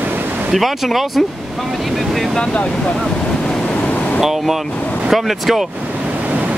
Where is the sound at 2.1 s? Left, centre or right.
Centre.